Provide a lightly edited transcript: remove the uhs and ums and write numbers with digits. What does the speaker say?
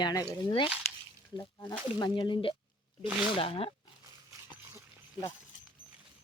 ആണ് വരുന്നത്. കണ്ടോ, ഒരു മഞ്ഞളിന്റെ ഒരു മൂടാണ്. കണ്ടോ.